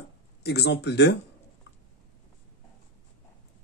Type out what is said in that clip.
Exemple 2.